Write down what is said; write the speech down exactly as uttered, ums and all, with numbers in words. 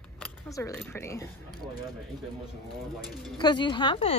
Those are really pretty. I feel like I haven't ate that much in a long time. Because you haven't.